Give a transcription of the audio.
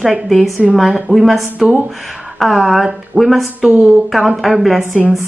Like this, we must to count our blessings.